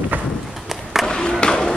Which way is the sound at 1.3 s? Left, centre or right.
Centre.